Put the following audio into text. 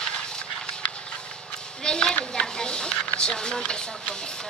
Venez regarder. Je montre ça comme ça.